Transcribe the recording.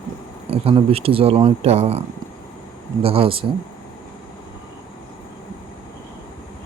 এখানে বৃষ্টির জল অনেকটা দেখা যাচ্ছে।